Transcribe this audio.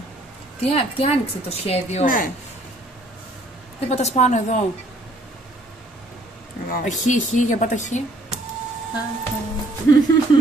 Τι άνοιξε το σχέδιο; Ναι. Δεν πατάς πάνω εδώ. Εδώ. Χ, χ, για πάτα χ.